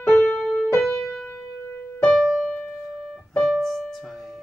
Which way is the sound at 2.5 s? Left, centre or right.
Left.